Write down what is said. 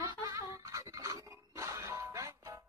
(no speech)